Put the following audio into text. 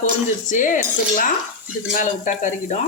பொரிஞ்சிருச்சு, எடுத்துடலாம். இதுக்கு மேலே விட்டால் கருகிடும்.